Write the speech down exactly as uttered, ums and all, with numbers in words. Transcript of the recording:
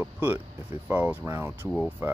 A put if it falls around two oh five.